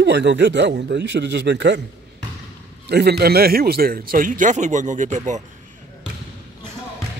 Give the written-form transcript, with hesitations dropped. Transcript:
You wasn't gonna get that one, bro. You should have just been cutting. Even and then he was there, so you definitely wasn't gonna get that ball.